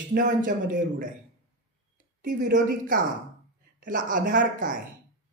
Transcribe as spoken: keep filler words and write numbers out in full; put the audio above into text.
वैष्णवांच्यामध्ये रूढ आहे. ती विरोधी का? त्याला आधार काय?